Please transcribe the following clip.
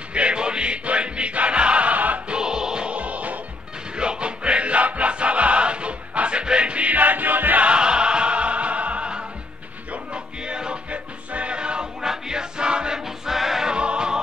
Qué bonito es mi canasto, lo compré en la Plaza Abasto hace 3000 años ya. Yo no quiero que tú seas una pieza de museo.